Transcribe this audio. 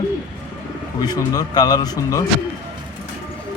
খুবই সুন্দর, কালারও সুন্দর।